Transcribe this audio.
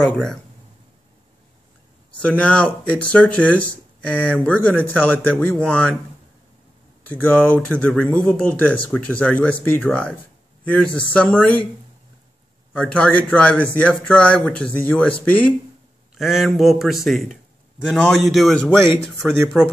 Program. So now it searches, and we're going to tell it that we want to go to the removable disk, which is our USB drive. Here's the summary. Our target drive is the F drive, which is the USB, and we'll proceed. Then all you do is wait for the appropriate